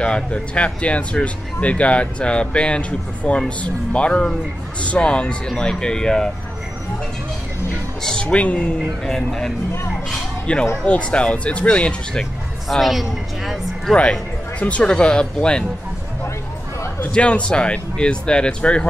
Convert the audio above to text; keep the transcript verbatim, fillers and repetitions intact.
Got the tap dancers. They've got a band who performs modern songs in like a uh, swing and, and you know, old style. It's, it's really interesting. Um, Swing and jazz. Right. Some sort of a, a blend. The downside is that it's very hard.